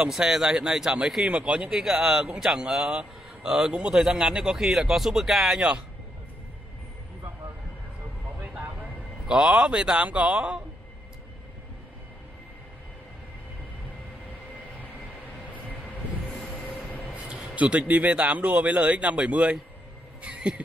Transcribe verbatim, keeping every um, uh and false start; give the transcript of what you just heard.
Dòng xe ra hiện nay chả mấy khi mà có những cái uh, cũng chẳng uh, uh, cũng một thời gian ngắn thì có khi là có Supercar nhở. Có vê tám đấy. Có vê tám có. Chủ tịch đi vê tám đua với lờ ích năm bảy mươi.